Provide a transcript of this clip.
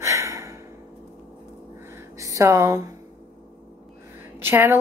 So, channel.